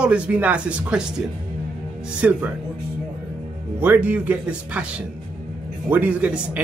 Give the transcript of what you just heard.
Always been asked this question, Silbert, where do you get this passion? Where do you get this